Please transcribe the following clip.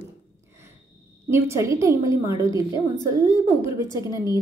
ನೀವು ಚಳಿ ಟೈಮಲ್ಲಿ ಮಾಡೋದಿದ್ರೆ ಒಂದು ಸ್ವಲ್ಪ ಉಗುರು ಬೆಚ್ಚಗಿನ ನೀರು.